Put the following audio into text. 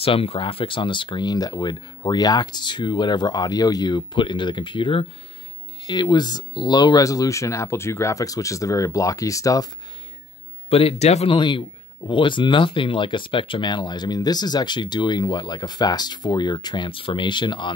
Some graphics on the screen that would react to whatever audio you put into the computer. It was low resolution Apple II graphics, which is the very blocky stuff, but it definitely was nothing like a spectrum analyzer. I mean, this is actually doing what, like a fast Fourier transformation on